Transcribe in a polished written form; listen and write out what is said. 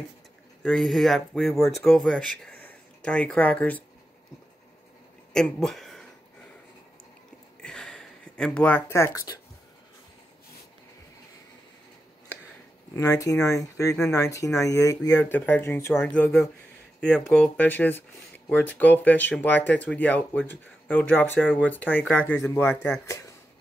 There you have weird words, goldfish, tiny crackers, and black text. 1993 to 1998, we have the Packaging Orange logo. We have goldfishes, words goldfish and black text with yellow, with little drops there, words tiny crackers and black text.